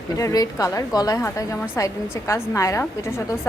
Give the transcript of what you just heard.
এটা red colour, গলায় হাতায় জামার সাইডের নিচে কাজ, নায়রা। এটার সাথেও।